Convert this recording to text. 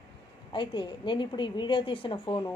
అయితే నేను ఇప్పుడు ఈ వీడియో తీస్తున్న ఫోను.